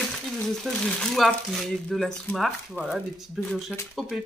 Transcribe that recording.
J'ai pris des espèces de doo-wop, mais de la sous-marque, voilà, des petites briochettes au